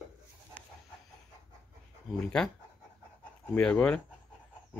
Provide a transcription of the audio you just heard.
Vamos brincar? Comer agora?